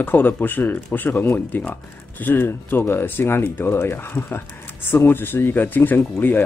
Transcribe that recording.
扣的不是很稳定啊，只是做个心安理得而已啊，似乎只是一个精神鼓励而已。